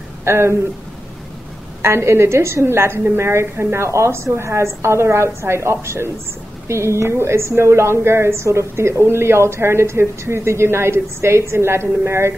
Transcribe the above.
And in addition, Latin America now also has other outside options. The EU is no longer sort of the only alternative to the United States in Latin America.